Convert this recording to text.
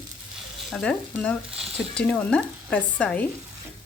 അത് ഒന്ന് ചുറ്റിനും ഒന്ന് പ്രസ്സായി.